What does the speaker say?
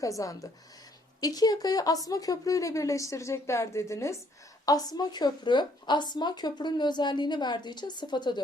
Kazandı. İki yakayı asma köprüyle birleştirecekler dediniz. Asma köprü, asma köprünün özelliğini verdiği için sıfata döndü.